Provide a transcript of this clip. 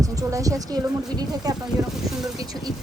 চলে আসি আজকে এলোমোড বিডি থেকে আপনার জন্য খুব সুন্দর কিছু ঈদ।